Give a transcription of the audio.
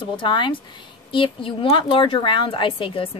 Times. If you want larger rounds, I say go some.